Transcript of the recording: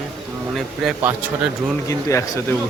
মানে প্রায় 5-6টা ড্রোন কিন্তু একসাথে।